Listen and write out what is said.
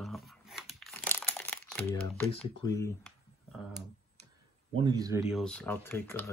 So yeah, basically, one of these videos, I'll take